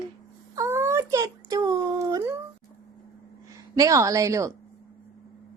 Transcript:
โอ้70นึกออกอะไรลูก